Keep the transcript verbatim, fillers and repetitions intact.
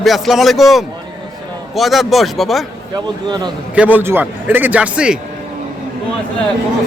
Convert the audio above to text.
আসসালামু আলাইকুম। কয় দাঁত বয়স বাবা? কেবল জুয়ান আছে। কেবল জুয়ান। এটা কি জার্সি?